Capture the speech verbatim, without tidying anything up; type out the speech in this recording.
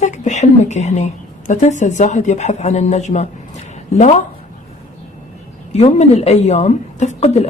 بحلمك هني، لا تنسى الزاهد يبحث عن النجمة. لا يوم من الأيام تفقد.